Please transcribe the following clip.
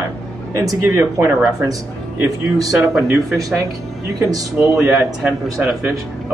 And to give you a point of reference, if you set up a new fish tank, you can slowly add 10% of fish.